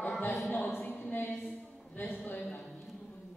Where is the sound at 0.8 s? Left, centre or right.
Left.